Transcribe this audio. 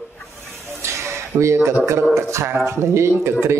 វាកក្រឹកទៅខាងភ្លេងកគ្រី។